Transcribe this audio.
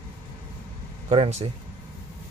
Keren sih.